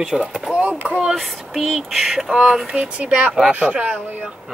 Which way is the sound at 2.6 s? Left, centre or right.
Right.